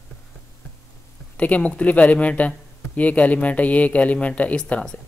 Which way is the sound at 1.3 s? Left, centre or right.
Centre.